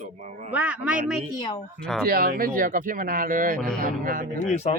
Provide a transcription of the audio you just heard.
ว่าไม่เกี่ยว ไม่เกี่ยวไม่เกี่ยวกับพี่มนาเลยนะครับงาน มีอยู่สอง